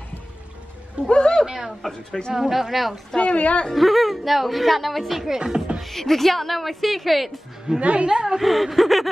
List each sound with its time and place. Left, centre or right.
1.0 s speech: left
1.4 s speech: centre
2.0 s speech: left
2.3 s speech: centre
3.2 s speech: left
3.7 s speech: centre
5.3 s speech: right
5.8 s speech: centre
7.8 s a woman's voice: right
8.1 s speech: right
8.4 s speech: centre